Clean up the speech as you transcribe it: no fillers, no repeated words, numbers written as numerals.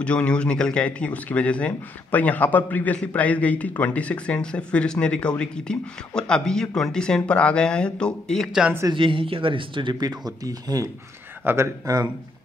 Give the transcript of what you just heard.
जो न्यूज़ निकल के आई थी उसकी वजह से। पर यहाँ पर प्रीवियसली प्राइस गई थी 26 सेंट से, फिर इसने रिकवरी की थी और अभी ये 20 सेंट पर आ गया है। तो एक चांसेस ये है कि अगर हिस्ट्री रिपीट होती है, अगर